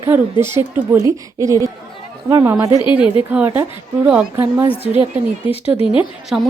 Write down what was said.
খাওয়ার উদ্দেশ্যে একটু বলি, এই রেঁধে আমার মামাদের এই রেঁধে খাওয়াটা পুরো অঘ্রাণ মাস জুড়ে একটা নির্দিষ্ট দিনে।